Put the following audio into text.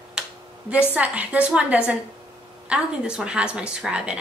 This one doesn't, I don't think this one has my scrub in